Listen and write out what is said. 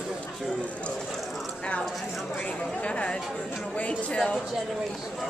Alan, I'm waiting. Go ahead. We're gonna wait till. Second generation.